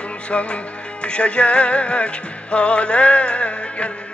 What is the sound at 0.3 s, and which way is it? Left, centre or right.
Music, left.